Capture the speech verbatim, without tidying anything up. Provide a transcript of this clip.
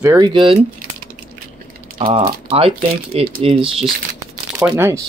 Very good. Uh, I think it is just quite nice.